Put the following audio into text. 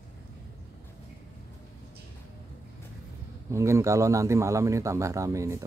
Mungkin kalau nanti malam ini tambah rame ini.